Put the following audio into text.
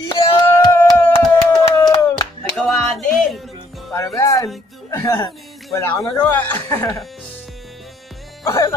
Yo! Nagawa din! Para ba yan? Wala akong nagawa.